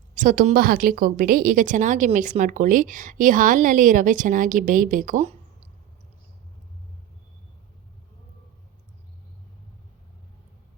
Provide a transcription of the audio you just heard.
So ತುಂಬ ಹಾಕ್ಲಿಕ್ಕೆ ಹೋಗ್ಬಿಡಿ. ಈಗ ಚೆನ್ನಾಗಿ ಮಿಕ್ಸ್ ಮಾಡ್ಕೊಳ್ಳಿ. ಈ ಹಾಲಿನಲ್ಲಿ ರವೆ ಚೆನ್ನಾಗಿ ಬೇಯಬೇಕು.